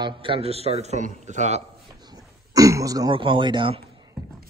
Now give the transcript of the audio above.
I kind of just started from the top. I was gonna work my way down.